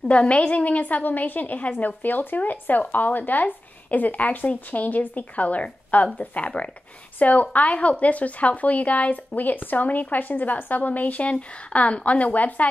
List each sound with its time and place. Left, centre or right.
0.1 s speech: left